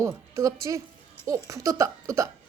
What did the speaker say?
뜨겁지? 오, 푹 떴다, 떴다.